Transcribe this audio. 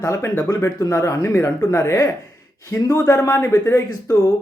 తలపైన డబ్బులు పెడుతున్నారు అని మీరు అంటున్నారే, హిందూ ధర్మాన్ని వ్యతిరేకిస్తూ.